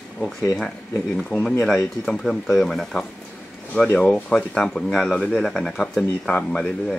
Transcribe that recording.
โอเคฮะ อย่างอื่นคงไม่มีอะไรที่ต้องเพิ่มเติมนะครับ ก็เดี๋ยวคอยติดตามผลงานเราเรื่อยๆแล้วกันนะครับ จะมีตามมาเรื่อยๆ